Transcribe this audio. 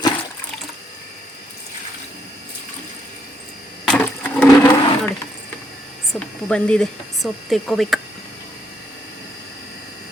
ನೋಡಿ, ಸೊಪ್ಪು ಬಂದಿದೆ, ಸೊಪ್ಪು ತೆಕ್ಕೋಬೇಕು.